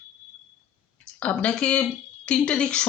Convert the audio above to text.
আপনাকে তিনটে দিক।